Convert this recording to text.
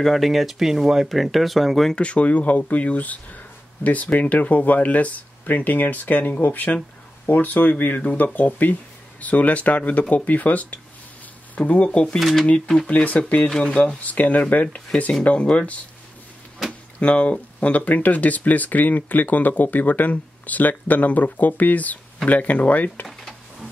Regarding HP Envy printer, so I'm going to show you how to use this printer for wireless printing and scanning option. Also, we will do the copy. So let's start with the copy first. To do a copy, you need to place a page on the scanner bed facing downwards. Now on the printer's display screen, click on the copy button, select the number of copies, black and white.